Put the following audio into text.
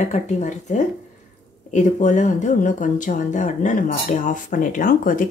கட்டி வருது. இது போல் வந்து இன்னும் கொஞ்சம் வந்தால் உடனே நம்ம அப்படியே ஆஃப் பண்ணிடலாம். கொதிக்க.